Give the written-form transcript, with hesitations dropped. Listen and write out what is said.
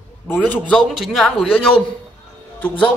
Đùi đĩa trục rỗng chính hãng, đùi đĩa nhôm, trục rỗng.